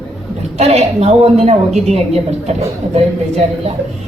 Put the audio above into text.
ಬರ್ತಾರೆ, ನಾವು ಒಂದಿನ ಹೋಗಿದ್ದೀವಿ, ಹಂಗೆ ಬರ್ತಾರೆ, ಅದ್ರೇನು ಬೇಜಾರಿಲ್ಲ.